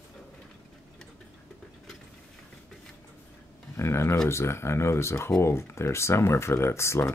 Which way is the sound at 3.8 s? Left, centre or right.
Left.